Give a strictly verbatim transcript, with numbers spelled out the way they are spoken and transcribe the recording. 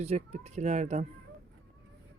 Bitkilerden.